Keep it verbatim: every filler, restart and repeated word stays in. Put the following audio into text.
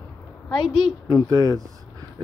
هايدي. ممتاز.